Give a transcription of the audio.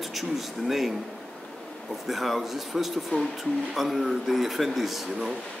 To choose the name of the house is first of all to honor the Effendis, you know.